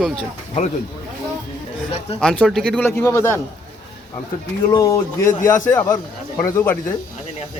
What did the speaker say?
চলছে? ভালো চলছে। আনসোল্ড টিকিটগুলো কীভাবে দেন? আনসার টিকিটগুলো যে দিয়ে আসে, আবার ফোনেতেও পাঠিয়ে দেয়।